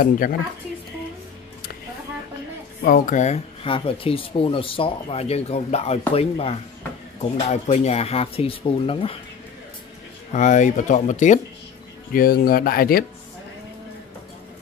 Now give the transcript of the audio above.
អញ្ចឹងណា Half teaspoon. Half a minute. Okay, half a teaspoon of salt បាទយើងកុំដាក់ឲ្យពេញបាទកុំដាក់ឲ្យពេញអា half teaspoon ហ្នឹងណាហើយបន្ទាប់មកទៀតយើងដាក់ឲ្យទៀត។